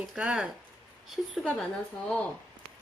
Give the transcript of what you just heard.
보니까 실수가 많아서.